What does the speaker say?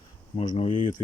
Можна уявити.